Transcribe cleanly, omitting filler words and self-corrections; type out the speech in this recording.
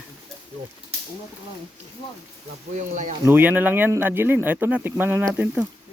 Luya na lang yan, Adeline. Ito na, tikman na natin to.